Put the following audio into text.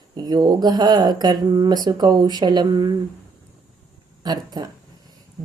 ಯೋಗಃ ಕರ್ಮಸು ಕೌಶಲಂ. ಅರ್ಥ.